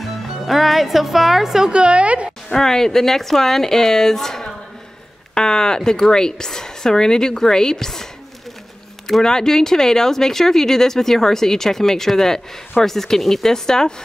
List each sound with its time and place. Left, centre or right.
0.0 s speech: centre
1.7 s a woman's voice: right
2.5 s speech: centre
9.2 s speech: centre